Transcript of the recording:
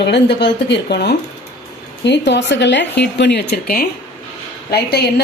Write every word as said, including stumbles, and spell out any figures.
இந்த பதத்துக்கு இருக்கணும். இனி தோசைக்கல்லை ஹீட் பண்ணி வச்சுருக்கேன். லைட்டாக எண்ணெய்.